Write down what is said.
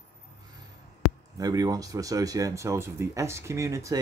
Nobody wants to associate themselves with the S community.